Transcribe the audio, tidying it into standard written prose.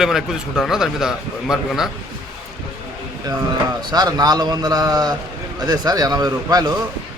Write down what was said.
ఏమైనా ఎక్కువ తీసుకుంటారా దాని మీద ఎంఆర్పి కన్నా? సార్ 400 అదే సార్ 80 రూపాయలు.